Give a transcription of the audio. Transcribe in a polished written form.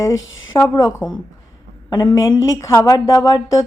সব রকম, মানে মেনলি খাবার দাবার তো।